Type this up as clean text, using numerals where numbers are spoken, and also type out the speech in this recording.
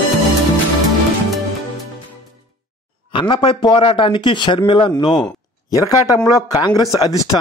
అన్నపై పోరాటానికి షర్మిల నో, ఇరకాటంలో కాంగ్రెస్ అధిష్టానం.